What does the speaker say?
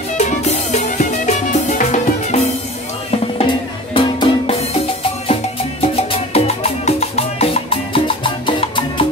(no speech)